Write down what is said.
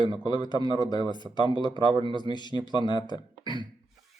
Коли ви там народилися, там були правильно розміщені планети.